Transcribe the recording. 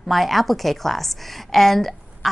my applique class. And